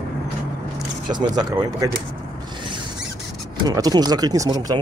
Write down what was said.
Сейчас мы это закроем, погоди. А тут мы уже закрыть не сможем, потому